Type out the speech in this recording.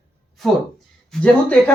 4। যেহেতু এখানে।